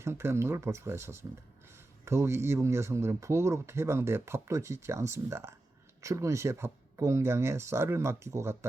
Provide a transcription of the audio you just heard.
형편없는 걸 볼 수가 있었습니다. 더욱이 이북 여성들은 부엌으로부터 해방되어 밥도 짓지 않습니다. 출근 시에 밥공장에 쌀을 맡기고 갔다.